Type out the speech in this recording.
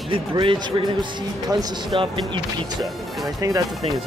The bridge. We're going to go see tons of stuff and eat pizza. Because I think that's the thing, is